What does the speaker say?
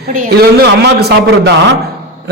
இது வந்து அம்மாவுக்கு சாப்பிட்றது தான்.